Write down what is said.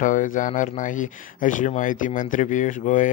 जाणार नाही, अशी माहिती मंत्री पियुष गोयल.